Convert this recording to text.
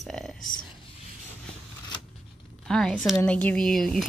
This. All right, so then they give you, you